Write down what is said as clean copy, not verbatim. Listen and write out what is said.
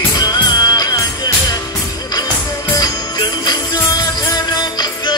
Gangadhara.